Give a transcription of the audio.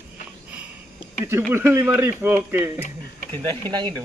75.000 oke. Dinteni nang Indo.